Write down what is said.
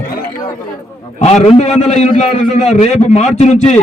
ఆ 200 యూనిట్ల రేపు మార్చి నుంచి.